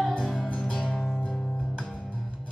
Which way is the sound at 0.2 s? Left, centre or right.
Centre.